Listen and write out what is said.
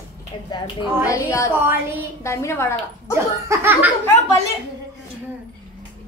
కాళీ. దాని మీద పడాల. బలి.